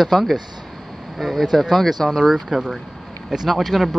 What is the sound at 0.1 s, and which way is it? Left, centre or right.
Speech, centre.